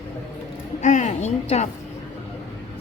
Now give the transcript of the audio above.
อิงจับ